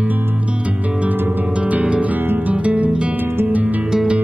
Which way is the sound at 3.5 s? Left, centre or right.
Right.